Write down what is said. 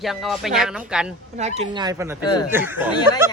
เถียงกันว่าไปย่างน้ำกัน มันหากินง่ายปานนั้นติ เออ ซุ่มสิปอบ นี่นะ